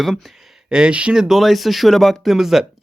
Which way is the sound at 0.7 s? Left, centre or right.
Right.